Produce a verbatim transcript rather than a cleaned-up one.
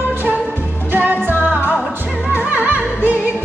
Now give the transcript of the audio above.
晨，这早晨的。